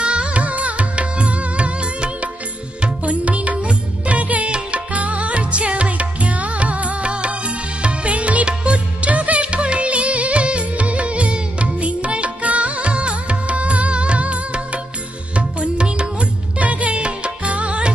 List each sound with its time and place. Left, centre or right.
0.0 s music: right